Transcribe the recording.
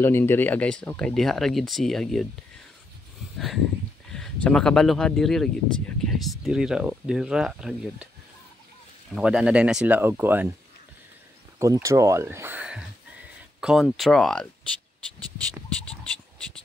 Nin diri guys. Okay, diha ra gyud siya gyud. Sa makabalo ha, diri ra gyud siya guys. Diri ra oh, dira ra gyud. Nakada na na sila og kuan. Control. Control.